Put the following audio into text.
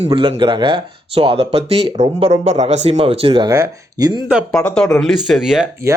வில்லன்கிறாங்க. So அதை பற்றி ரொம்ப ரொம்ப ரகசியமாக வச்சுருக்காங்க. இந்த படத்தோட ரிலீஸ் தேதியை.